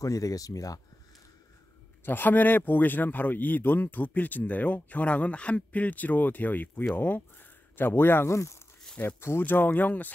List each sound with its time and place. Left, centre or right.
2.0 s a man's voice: left
8.3 s speech: left
9.0 s speech: left
9.4 s speech: left